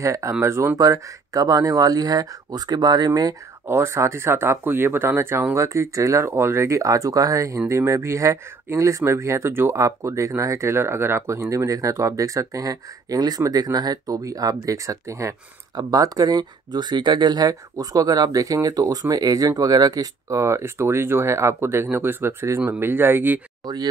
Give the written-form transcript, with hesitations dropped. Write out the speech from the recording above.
है अमेज़ोन पर, कब आने वाली है उसके बारे में। और साथ ही साथ आपको ये बताना चाहूँगा कि ट्रेलर ऑलरेडी आ चुका है, हिंदी में भी है, इंग्लिश में भी है। तो जो आपको देखना है ट्रेलर, अगर आपको हिंदी में देखना है तो आप देख सकते हैं, इंग्लिश में देखना है तो भी आप देख सकते हैं। अब बात करें जो सीटाडेल है उसको अगर आप देखेंगे तो उसमें एजेंट वगैरह की स्टोरी जो है आपको देखने को इस वेब सीरीज़ में मिल जाएगी। और ये